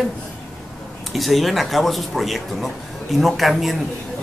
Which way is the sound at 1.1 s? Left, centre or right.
Centre.